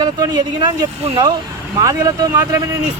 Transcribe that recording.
ఎదిగినా అని చెప్పుకున్నావు, మాదిగలతో మాత్రమే నేను.